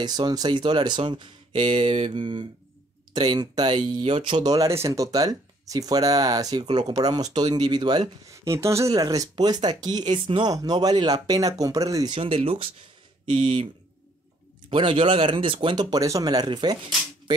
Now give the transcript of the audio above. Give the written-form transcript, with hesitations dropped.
Son 6 dólares, son 38 dólares en total. Si lo compráramos todo individual. Entonces la respuesta aquí es no, no vale la pena comprar la edición deluxe. Y bueno, yo la agarré en descuento, por eso me la rifé.